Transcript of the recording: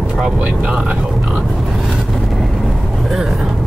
Probably not. I hope not.